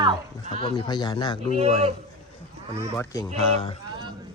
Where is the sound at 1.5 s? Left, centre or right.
Right.